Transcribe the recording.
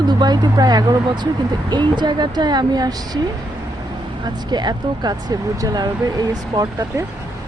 দুবাইতে প্রায় 11 বছর, কিন্তু এই জায়গাটায় আমি আসছি আজকে এত কাছে বুর্জ আল আরবের এই স্পটটাতে।